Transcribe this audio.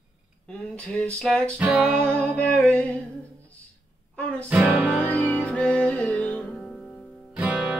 Tastes like strawberries on a summer evening.